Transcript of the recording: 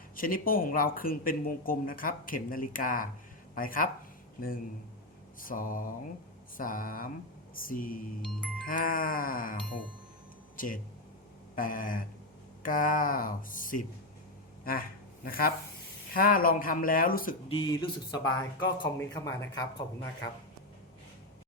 ใช้นิ้วโป้งของเราคลึงเป็นวงกลมนะครับ เข็มนาฬิกาไปครับ 1 2 3 4 5 6 7 8 9 10อ่ะนะครับ ถ้าลองทำแล้วรู้สึกดีรู้สึกสบายก็คอมเมนต์เข้ามานะครับ ขอบคุณมากครับ